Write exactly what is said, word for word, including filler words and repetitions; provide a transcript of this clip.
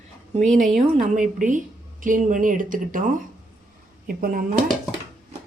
மீனையும் நம்ம இப்படி க்ளீன் பண்ணி எடுத்துக்கிட்டோம். இப்போ நம்ம.